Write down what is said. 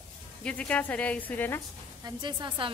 यो चाहिँ कहाँ छ अरे सुरेना? हामी चाहिँ।